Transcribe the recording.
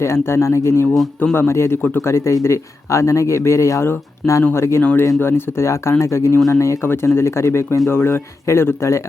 ಅಂತ ನನಗೆ ನೀವು ತುಂಬ ಮರ್ಯಾದೆ ಕೊಟ್ಟು ಕರಿತಾ ಇದ್ರಿ. ನನಗೆ ಬೇರೆ ಯಾರೋ ನಾನು ಹೊರಗಿನವಳು ಎಂದು ಅನಿಸುತ್ತದೆ. ಆ ಕಾರಣಕ್ಕಾಗಿ ನೀವು ನನ್ನ ಏಕವಚನದಲ್ಲಿ ಕರಿಬೇಕು ಎಂದು ಅವಳು ಹೇಳಿರುತ್ತಾಳೆ.